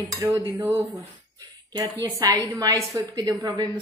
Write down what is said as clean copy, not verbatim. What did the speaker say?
Entrou de novo, que ela tinha saído, mas foi porque deu um problema no